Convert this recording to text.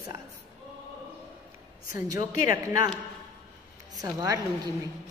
सांस। संजो के रखना, संवार लूंगी मैं।